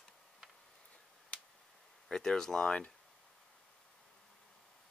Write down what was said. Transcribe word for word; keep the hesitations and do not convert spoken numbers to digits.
Right there's lined.